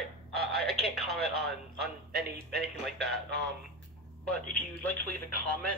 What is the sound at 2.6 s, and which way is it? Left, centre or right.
Speech, centre.